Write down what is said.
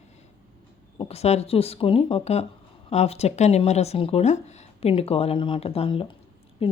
ఒకసారి చూసుకొని ఒక హాఫ్ చెక్క నిమ్మరసం కూడా పిండుకోవాలన్నమాట దానిలో.